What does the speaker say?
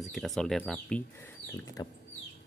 Kita solder rapi dan kita.